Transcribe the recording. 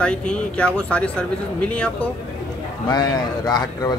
आई थी, क्या वो सारी सर्विसेज मिली आपको? मैं राहत ट्रेवल।